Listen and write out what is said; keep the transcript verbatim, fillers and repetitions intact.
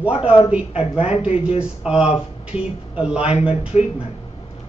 What are the advantages of teeth alignment treatment?